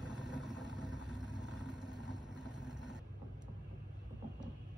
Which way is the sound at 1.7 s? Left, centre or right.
Centre.